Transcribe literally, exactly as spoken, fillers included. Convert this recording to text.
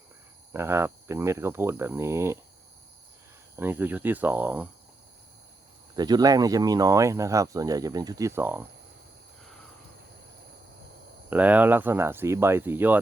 นะครับ เป็นเม็ดข้าวโพดแบบนี้ อันนี้คือชุดที่สอง แต่ชุดแรกนี่จะมีน้อยนะครับ ส่วนใหญ่จะเป็นชุดที่สอง แล้วลักษณะสีใบสียอด